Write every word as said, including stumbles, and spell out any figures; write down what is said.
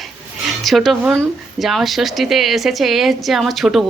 ছোট বোন জামাই ষষ্ঠীতে এসেছে, এ হচ্ছে আমার ছোট বোন।